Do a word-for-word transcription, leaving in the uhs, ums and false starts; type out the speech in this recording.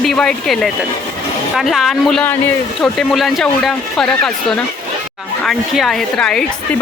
Divide केलं आहे तर, कारण लहान मुलं आणि छोटे मुलांच्या उड्या फरक असतो ना. आणखी आहेत राईड्स ती.